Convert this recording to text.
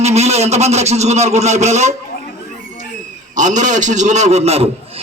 మీలో ఎంతమంది రక్షించుకుందాం అనుకుంటున్నారు పిల్లలు? అందరూ రక్షించుకుందాం అనుకుంటున్నారు.